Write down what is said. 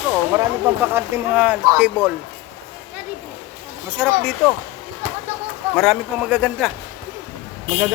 Oh, marami pang bakante mga table. Masarap dito. Marami pang magaganda. Magaganda.